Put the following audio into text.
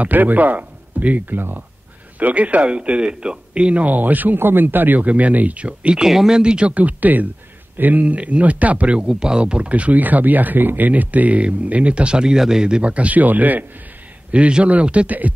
¡Epa! Sí, claro. ¿Pero qué sabe usted de esto? Y no, es un comentario que me han hecho. Y como me han dicho que usted no está preocupado porque su hija viaje en esta salida de vacaciones, sí. Usted.